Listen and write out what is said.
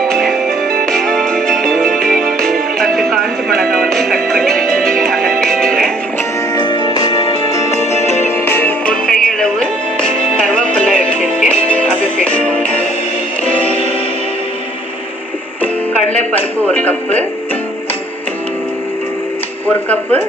10 காஞ்ச மிளகாய் வந்து கட் பண்ணி வச்சுருக்கேன், அதை சேர்த்துக்கிறேன். ஒரு கையளவு கருவேப்பிலை எடுத்திருக்கேன், அதை சேர்த்துக்கோங்க. கடலைப்பருப்பு ஒரு கப்பு, ஒரு கப்பு.